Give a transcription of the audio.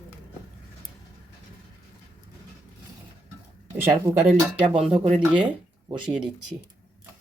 Pressure কুকারের লিডটা বন্ধ করে দিয়ে বসিয়ে দিচ্ছি।